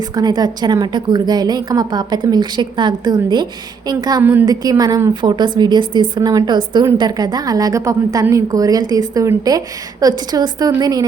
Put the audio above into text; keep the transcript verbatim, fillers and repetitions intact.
తీసుకొని అయితే వచ్చానమాట కూరగాయలు. ఇంకా మా పాప అయితే మిల్క్ షేక్ తాగుతూ ఉంది. ఇంకా ముందుకి మనం ఫొటోస్ వీడియోస్ తీసుకున్నామంటే వస్తూ ఉంటారు కదా, అలాగా పాపం తను నేను కూరగాయలు తీస్తూ ఉంటే వచ్చి చూస్తూ ఉంది. నేను.